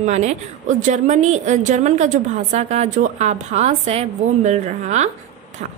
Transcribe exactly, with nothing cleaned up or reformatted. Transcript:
माने उस Germany German का जो भाषा का जो आभास है वो मिल रहा था।